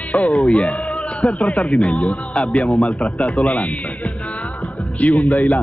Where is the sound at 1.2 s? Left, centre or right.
Left.